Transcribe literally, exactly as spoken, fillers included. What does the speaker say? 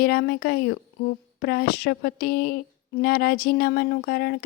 રામે કહ્યું, ઉપરાષ્ટ્રપતિના રાજીનામાનું કારણ.